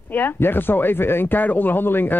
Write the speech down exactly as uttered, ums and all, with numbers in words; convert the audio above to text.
Ja? Jij gaat zo even in keiharde onderhandeling.